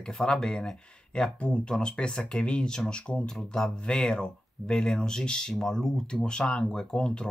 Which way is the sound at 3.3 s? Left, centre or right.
Centre.